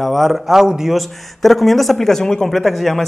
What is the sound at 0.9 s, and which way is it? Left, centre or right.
Speech, centre.